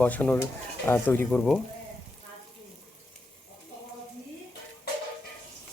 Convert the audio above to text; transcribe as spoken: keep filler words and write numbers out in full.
বসানোর তৈরি করব।